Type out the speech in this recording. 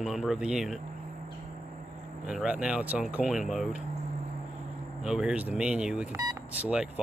Number of the unit. And right now it's on coin mode. Over here's the menu. We can select.